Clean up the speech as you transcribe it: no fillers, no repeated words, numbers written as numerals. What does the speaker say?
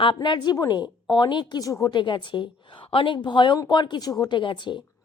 আপনার জীবনে অনেক কিছু ঘটে গেছে, অনেক ভয়ঙ্কর কিছু ঘটে গেছে।